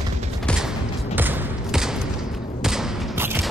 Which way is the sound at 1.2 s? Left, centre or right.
Centre.